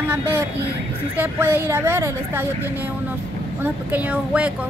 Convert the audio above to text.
A ver, y si usted puede ir a ver, el estadio tiene unos pequeños huecos.